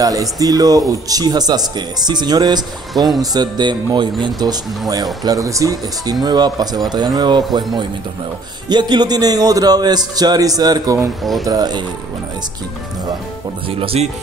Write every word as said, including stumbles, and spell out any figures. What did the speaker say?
Al estilo Uchiha Sasuke. Sí, señores, con un set de movimientos nuevos. Claro que sí, skin nueva, pase de batalla nuevo, pues movimientos nuevos. Y aquí lo tienen otra vez Charizard con otra, eh, bueno, skin nueva, por decirlo así.